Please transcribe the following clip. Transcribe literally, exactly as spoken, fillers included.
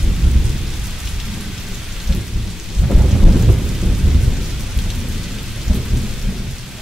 (no speech)